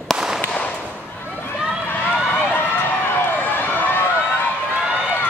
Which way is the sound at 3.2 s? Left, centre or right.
Left.